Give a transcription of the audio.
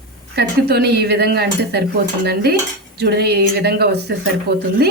కత్తితోని ఈ విధంగా అంటే సరిపోతుందండి. చూడండి, ఈ విధంగా వస్తే సరిపోతుంది.